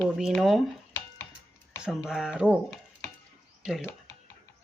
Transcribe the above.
કોબીનો સંભારો જોઈ લો.